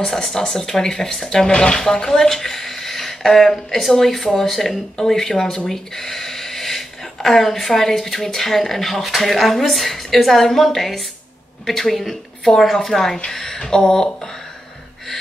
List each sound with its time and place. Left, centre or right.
0.0 s speech: centre
5.7 s a sound: centre
8.3 s a woman's voice: centre